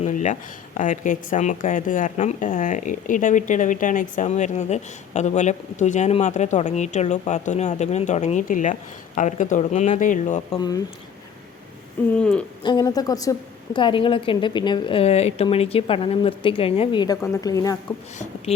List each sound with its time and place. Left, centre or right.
0.0 s speech: left
12.1 s speech: centre
12.6 s a woman's voice: centre